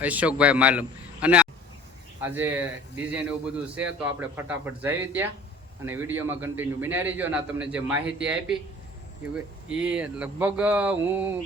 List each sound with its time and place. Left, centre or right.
0.0 s a man's voice: centre